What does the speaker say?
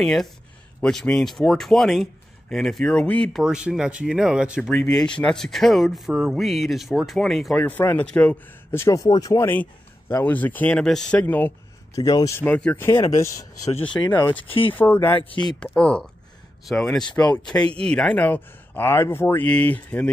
20th, which means 420. And if you're a weed person, that's, you know, that's abbreviation. That's the code for weed is 420. Call your friend. Let's go 420. That was the cannabis signal to go smoke your cannabis. So just so you know, it's Keefer, not Keeper. So, and it's spelled K-E. I know, I before E in the